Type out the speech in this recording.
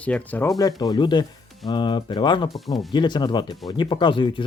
Як це роблять, то люди переважно, ну, діляться на два типи. Одні показують уже.